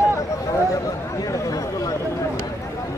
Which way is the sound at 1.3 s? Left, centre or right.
Left.